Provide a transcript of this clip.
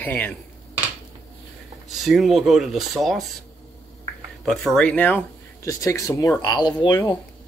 Pan. Soon we'll go to the sauce, but for right now, just take some more olive oil.